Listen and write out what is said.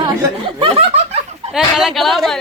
കള്ള.